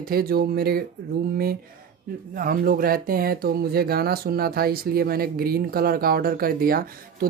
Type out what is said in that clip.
थे जो मेरे रूम में हम लोग रहते हैं, तो मुझे गाना सुनना था, इसलिए मैंने ग्रीन कलर का ऑर्डर कर दिया। तो।